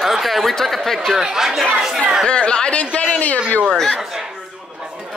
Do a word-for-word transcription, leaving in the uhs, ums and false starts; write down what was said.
Okay, we took a picture. Here, I didn't get any of yours.